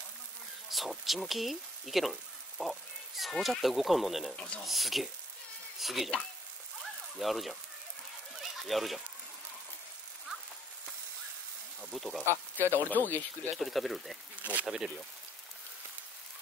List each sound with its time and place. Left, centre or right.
0.7 s speech: centre
4.4 s speech: centre
4.6 s speech: centre
6.8 s a sound: centre
11.8 s speech: centre
12.5 s speech: left
13.6 s speech: centre
14.3 s speech: right